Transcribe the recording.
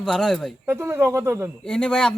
ভাড়া হয় ভাই। তা তুমি কও কত দেবো? এনে ভাই।